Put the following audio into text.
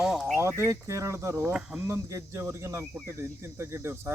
ಅದೇ ಕೇರಳದವರು 11 ಗೆಜ್ಜೆವರೆಗೆ ನಾನು ಕೊಟ್ಟಿದ್ದೆ, ಇಂತಿಂಥ ಗೆಡ್ಡೆ.